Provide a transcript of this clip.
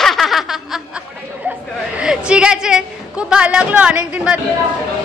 ঠিক আছে, খুব ভালো লাগলো, অনেকদিন বাদ।